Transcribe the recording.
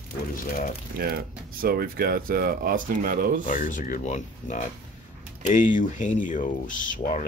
What is that? Yeah. So we've got Austin Meadows. Oh, here's a good one. Not Eugenio Suarez.